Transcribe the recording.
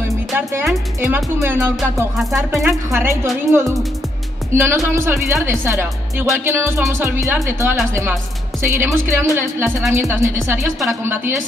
Bitartean, emakumeon aurkako jazarpenak jarraitu egingo du. No nos vamos a olvidar de Sara, igual que no nos vamos a olvidar de todas las demás. Seguiremos creando las herramientas necesarias para combatir.